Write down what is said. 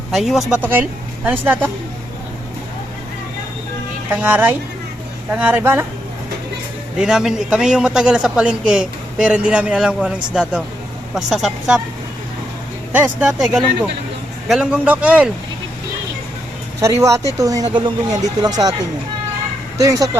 Ay, hiwas ba to, Kel? Ano isda to? Kangaray? Kangaray ba na? Di namin, kami yung matagal sa palengke, pero hindi namin alam kung anong isda to. Basta sapsap. Te, isda te, galunggong. Galunggong daw, Kel. Sariwa ate, tunay na galunggong yan. Dito lang sa atin yan. Ito yung sa